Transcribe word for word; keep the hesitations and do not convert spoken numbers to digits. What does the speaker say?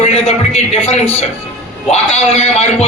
వెళ్ళేటప్పటికి డిఫరెన్స్, వాతావరణమే మారిపోతుంది.